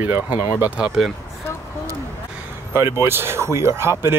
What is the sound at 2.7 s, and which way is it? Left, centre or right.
Speech, right.